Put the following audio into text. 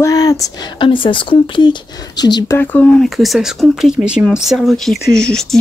What? Ah mais ça se complique. Je dis pas comment, mais que ça se complique. Mais j'ai mon cerveau qui fuse, je dis.